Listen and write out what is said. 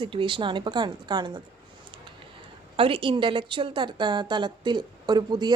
സിറ്റുവേഷനാണ് ഇപ്പോൾ കാണുന്നത്. അവർ ഇന്റലക്ച്വൽ തലത്തിൽ ഒരു പുതിയ.